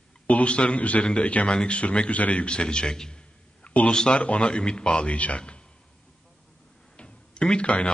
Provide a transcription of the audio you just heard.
Ulusların üzerinde egemenlik sürmek üzere yükselecek. Uluslar ona ümit bağlayacak. Ümit kaynağı.